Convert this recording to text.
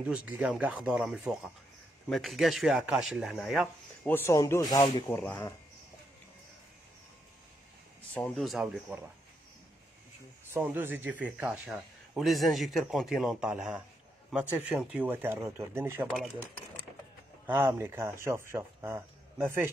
12 تلقاهم كاع خضوره من الفوق، ما تلقاش فيها cache لهنايا. وال 112 هاوليك وراه، ها 112 هاوليك وراه، 112 يجي فيه cache ها. و les injecteurs Continental ها، ما تصيبش فيهم tuyau تاع ال retour. دني شا بلادر ها مليك، ها شوف شوف ها ما فيش.